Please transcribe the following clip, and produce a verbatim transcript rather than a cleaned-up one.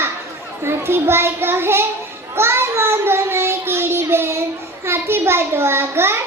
હાથીભાઈ કહે, કોઈ વાંધો નહીં કીડીબેન. હાથીભાઈ તો આગળ.